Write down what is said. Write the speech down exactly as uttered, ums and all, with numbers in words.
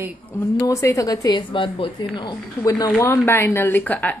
I know say it gonna taste bad, but you know, when no one buying the liquor at.